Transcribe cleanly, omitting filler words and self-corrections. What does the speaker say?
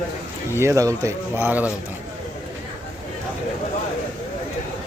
ఇవే తగులుతాయి, బాగా తగులుతాయి.